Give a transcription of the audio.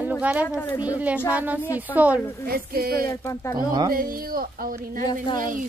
Lugares así lejanos y solos. Es que el pantalón, te digo, a orinar venía y